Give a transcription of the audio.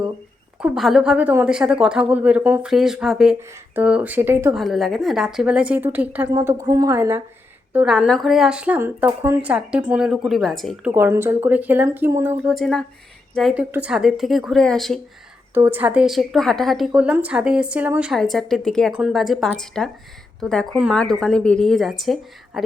খুব ভালোভাবে তোমাদের সাথে কথা বলবো এরকম ফ্রেশভাবে, তো সেটাই তো ভালো লাগে না। রাত্রিবেলায় যেহেতু ঠিকঠাক মতো ঘুম হয় না, তো রান্নাঘরে আসলাম তখন 4টে 15-20 বাজে। একটু গরম জল করে খেলাম, কি মনে হলো যে না যাই তো একটু ছাদের থেকে ঘুরে আসি। তো ছাদে এসে একটু হাঁটাহাঁটি করলাম। ছাদে এসেছিলাম ওই 4:30-এর দিকে, এখন বাজে 5টা। তো দেখো মা দোকানে বেরিয়ে যাচ্ছে। আর